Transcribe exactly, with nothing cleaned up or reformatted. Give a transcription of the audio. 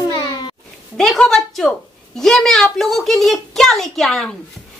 देखो बच्चों, ये मैं आप लोगों के लिए क्या लेके आया हूँ।